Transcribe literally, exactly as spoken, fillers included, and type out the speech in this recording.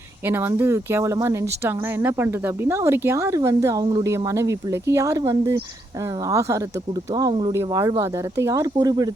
என்னை வந்து கேவலமாக நினச்சிட்டாங்கன்னா என்ன பண்ணுறது அப்படின்னா, அவருக்கு யார் வந்து அவங்களுடைய மனைவி பிள்ளைக்கு யார் வந்து ஆகாரத்தை கொடுத்தோ அவங்களுடைய வாழ்வாதாரத்தை யார் பொறுப்பெடுத்து.